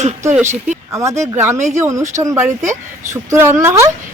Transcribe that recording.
শুক্তো recipe. আমাদের গ্রামে যে অনুষ্ঠান বাড়িতে শুক্তো রান্না হয়,